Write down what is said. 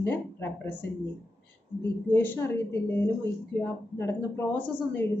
Represent ചെയ്യും. നമുക്ക് equation അറിയത്തില്ലെങ്കിലും നടക്കുന്ന പ്രോസസ്സ് ഒന്ന് എഴുതി.